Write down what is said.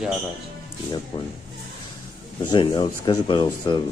Орать. Я понял. Жень, а вот скажи, пожалуйста,